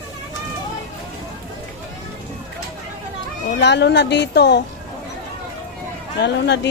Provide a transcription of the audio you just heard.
O, lalo na dito. Lalo na dito.